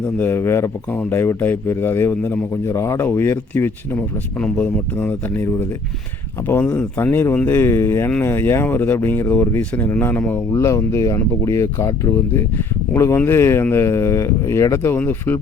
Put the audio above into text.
அந்த வேறு பக்கம் டைவர்ட் ஆகி போயிடுது. அதே வந்து நம்ம கொஞ்சம் ராடை உயர்த்தி வச்சு நம்ம ஃப்ளஷ் பண்ணும்போது மட்டும்தான் அந்த தண்ணீர் வருது. அப்போ வந்து இந்த தண்ணீர் வந்து ஏன் வருது அப்படிங்கிறது ஒரு ரீசன் என்னென்னா, நம்ம உள்ளே வந்து அனுப்பக்கூடிய காற்று வந்து உங்களுக்கு வந்து அந்த இடத்த வந்து ஃபில்.